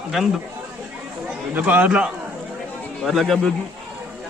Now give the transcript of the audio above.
Gando. Dako adla. Adla gabud.